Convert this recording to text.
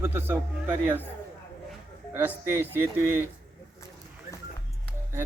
ಮೂಲಭೂತ ಸೌಕರ್ಯ, ರಸ್ತೆ, ಸೇತುವೆ.